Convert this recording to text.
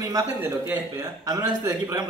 Una imagen de lo que es, ¿ya? Al menos este de aquí, por ejemplo.